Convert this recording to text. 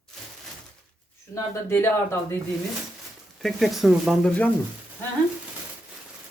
Şunlar da deli hardal dediğimiz. Tek tek sınıflandıracağım mı? Hı hı.